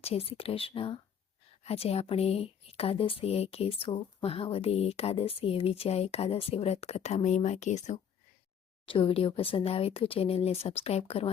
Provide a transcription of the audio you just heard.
જય શ્રી કૃષ્ણ. આજે આપણે એકાદશીએ કહેશું, મહાવદી એકાદશીએ વિજયા એકાદશી વ્રત કથા મહિમા કહેશું. જો વિડીયો પસંદ આવે તો ચેનલને સબસ્ક્રાઈબ કરવા.